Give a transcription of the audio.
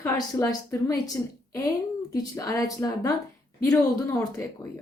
Karşılaştırma için en güçlü araçlardan biri olduğunu ortaya koyuyor.